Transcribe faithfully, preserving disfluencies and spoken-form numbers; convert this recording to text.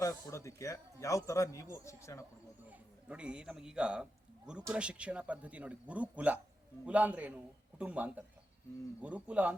ಕೊಡೋದಕ್ಕೆ ಯಾವ ತರ ನೀವು ಶಿಕ್ಷಣ ಕೊಡ್ಬೋದು ಗುರುಗಳೇ? ನೋಡಿ, ನಮಗೀಗ ಗುರುಕುಲ ಶಿಕ್ಷಣ ಪದ್ಧತಿ ನೋಡಿ, ಗುರುಕುಲ, ಕುಲ ಅಂದ್ರೆ ಏನು? ಕುಟುಂಬ ಅಂತ ಅರ್ಥ. ಹ್ಮ್. ಗುರುಕುಲ.